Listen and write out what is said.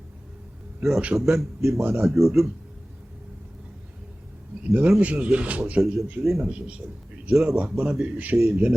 Dün akşam ben bir mana gördüm. İnanır mısınız benim söyleyeceğim söze, inanırsınız tabii. Cenab-ı Hak bana bir şey.